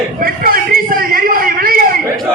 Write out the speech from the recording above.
Petrol diesel எரிவாயு விலையை.